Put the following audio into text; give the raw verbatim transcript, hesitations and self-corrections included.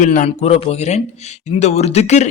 நான் கூறப்போகிறேன். இந்த ஒரு திக்ர்.